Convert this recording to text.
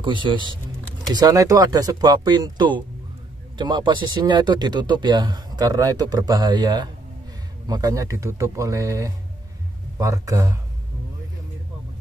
Khusus. Di sana itu ada sebuah pintu. Cuma posisinya itu ditutup ya, karena itu berbahaya. Makanya ditutup oleh warga.